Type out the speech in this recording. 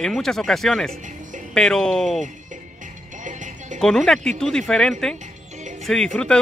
En muchas ocasiones, pero con una actitud diferente se disfruta de